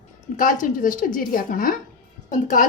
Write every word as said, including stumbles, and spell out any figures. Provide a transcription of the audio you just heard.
ಒಂದು ಕಾಲು ಚಮಚದಷ್ಟು ಜೀರಿಗೆ ಹಾಕೋಣ. ಒಂದು ಕಾಲು.